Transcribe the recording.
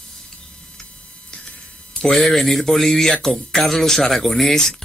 Puede venir Bolivia con Carlos Aragonés.